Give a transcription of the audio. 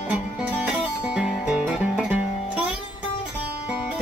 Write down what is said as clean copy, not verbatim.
(no speech)